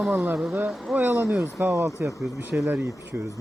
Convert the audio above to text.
Zamanlarda da oyalanıyoruz, kahvaltı yapıyoruz, bir şeyler yiyip içiyoruz.